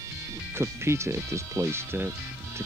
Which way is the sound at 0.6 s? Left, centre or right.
Right.